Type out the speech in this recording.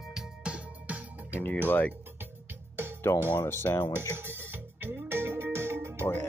And you like don't want a sandwich. Oh yeah.